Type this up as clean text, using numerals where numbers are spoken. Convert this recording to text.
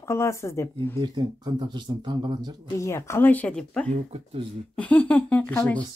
Қаласыз деп. Енді ертең қан тапсырсам, таң қалатын шығар. Иә, қалайша деп па? Не болып кетті өзі дейді. Қалайша?